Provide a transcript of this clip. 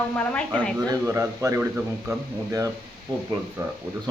मला माहिती नाही. आज रविवार, आज पारेवाडीचा मुक्काम, उद्या पोपळचा, उद्या.